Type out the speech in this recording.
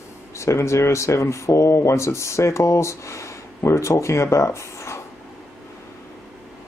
7074. Once it settles, we're talking about.